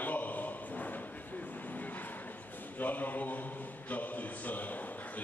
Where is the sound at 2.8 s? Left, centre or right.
Left.